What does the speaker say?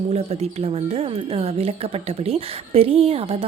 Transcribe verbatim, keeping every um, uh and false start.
மூலப்பதிப்பில் வந்து விளக்கப்பட்டபடி பெரிய அவதார.